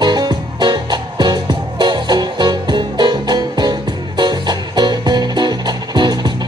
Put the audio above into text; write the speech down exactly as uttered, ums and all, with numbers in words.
(no speech)